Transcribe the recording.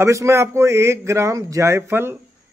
अब इसमें आपको 1 ग्राम जायफल,